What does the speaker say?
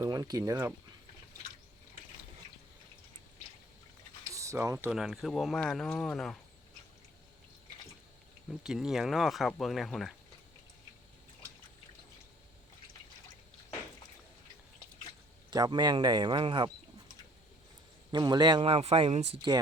บิ่งมันกินเด้อครับ สองตัวนั้นคือบ่มาน้อเนาะ มันกินอีหยังน้อครับ เบิ่งแหน่พู้นน่ะ จับแมงได้มั้งครับ ยามมื้อแลงมาไฟมันสิแจ้ง